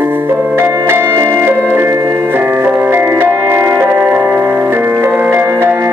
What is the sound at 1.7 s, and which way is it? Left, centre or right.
Organ, right.